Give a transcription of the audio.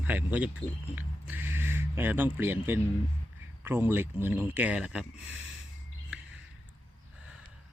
ไผ่มันก็จะผุ ก็จะต้องเปลี่ยนเป็นโครงเหล็กเหมือนของแกแหละครับ